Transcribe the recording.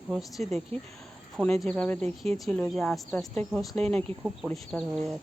ঘষছি, দেখি ফোনে যেভাবে দেখিয়েছিল যে আস্তে আস্তে ঘষলেই নাকি খুব পরিষ্কার হয়ে যাচ্ছে।